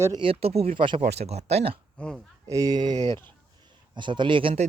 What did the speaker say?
এর তো পুবির পাশে পড়ছে ঘর, তাই না? এর আচ্ছা, তাহলে এখান থেকে।